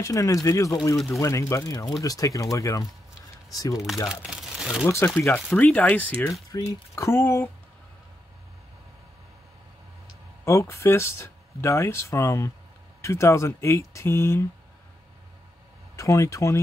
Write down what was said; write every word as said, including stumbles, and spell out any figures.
In his videos what we would be winning, but you know, we're just taking a look at them, see what we got. But it looks like we got three dice here, three cool Oakfist dice from two thousand eighteen, twenty twenty.